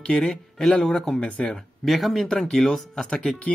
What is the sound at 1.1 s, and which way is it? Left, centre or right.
Speech, left.